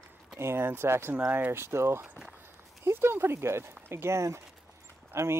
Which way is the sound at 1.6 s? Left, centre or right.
Right.